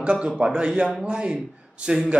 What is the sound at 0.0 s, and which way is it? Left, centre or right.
A man's voice, right.